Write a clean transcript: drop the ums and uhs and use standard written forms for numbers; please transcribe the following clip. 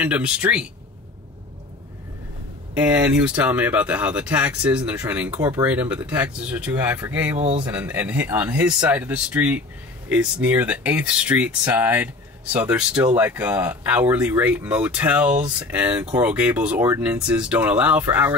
Random street. And he was telling me about how the taxes, and they're trying to incorporate them, but the taxes are too high for Gables, and on his side of the street is near the 8th Street side, so there's still like hourly rate motels, and Coral Gables ordinances don't allow for hourly.